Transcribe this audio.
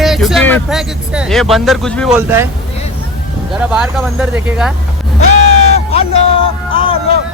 क्योंकि ये बंदर कुछ भी बोलता है. जरा बाहर का बंदर देखेगा.